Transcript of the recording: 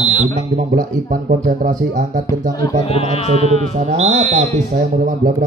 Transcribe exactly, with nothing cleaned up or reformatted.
Timang-timang bola Ipan konsentrasi, angkat kencang Ipan, terima M C Budu di sana, tapi sayang menerima bola kurang.